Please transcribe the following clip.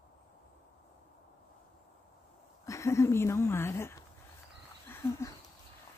มีน้องหมาด้วย